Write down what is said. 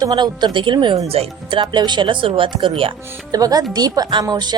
तुम्हाला उत्तर देखील मिळून जाईल. तर आपल्या विषयाला सुरुवात करूया. तर बघा, दीप अमावस्या.